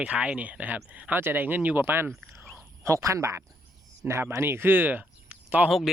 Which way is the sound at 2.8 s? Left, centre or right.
Right.